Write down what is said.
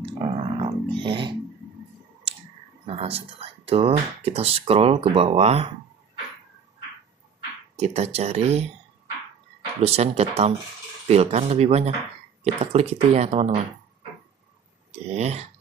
Nah, oke. Nah, setelah itu kita scroll ke bawah, kita cari tulisan ketampilkan lebih banyak. Kita klik itu ya teman-teman. Oke.